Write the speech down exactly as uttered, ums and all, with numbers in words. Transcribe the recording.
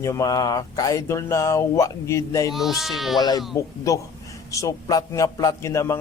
Mga ka-idol na wa gid nay nosing, walay bukdo. So plat nga plat gid na mga.